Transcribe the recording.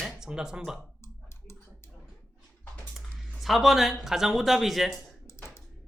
정답 3번. 4번은 가장 오답이지.